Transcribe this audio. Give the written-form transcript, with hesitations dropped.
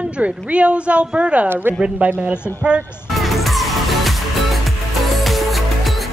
Rios, Alberta, ridden by Madison Parks.